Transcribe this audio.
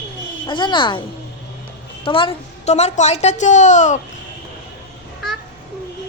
আচ্ছা নাই, তোমার তোমার কয়টা চোখ?